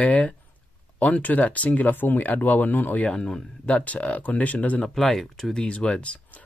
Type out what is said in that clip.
Where onto that singular form we add waw and nun or ya and nun. That condition doesn't apply to these words.